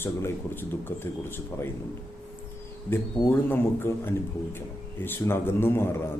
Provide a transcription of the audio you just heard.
കളെക്കുറിച്ച്, ദുഃഖത്തെക്കുറിച്ച് പറയുന്നുണ്ട്. ഇതെപ്പോഴും നമുക്ക് അനുഭവിക്കണം. യേശുവിനകന്നു മാറാതെ.